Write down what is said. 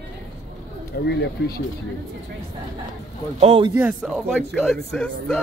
I really appreciate you. Oh yes, oh my God, sister.